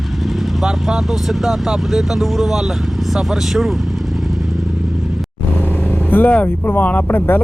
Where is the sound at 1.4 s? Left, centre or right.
Centre.